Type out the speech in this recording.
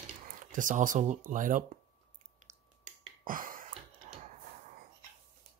This also light up.